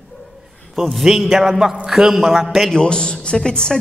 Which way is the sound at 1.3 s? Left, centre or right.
Centre.